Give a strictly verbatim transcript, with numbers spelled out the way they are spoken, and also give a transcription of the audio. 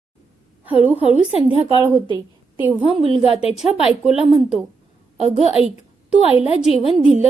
हळूहळू संध्याकाळ होते तेव्हा मुलगा त्याच्या बायकोला म्हणतो, अगं ऐक, तू आईला जेवण दिलं.